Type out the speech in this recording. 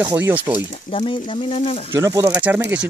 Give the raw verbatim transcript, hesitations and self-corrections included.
Jodido estoy. Dame, dame la navaja. Yo no puedo agacharme, que si